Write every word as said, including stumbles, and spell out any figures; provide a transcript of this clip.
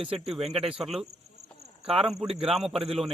శెట్టి వెంకటేశ్వర్లు, కారంపూడి గ్రామ పరిధిలోని.